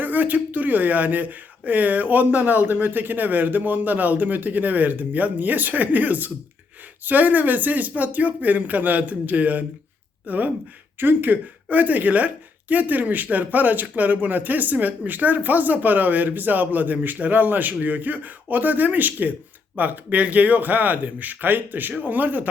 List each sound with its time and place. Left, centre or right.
0.0 s speech: right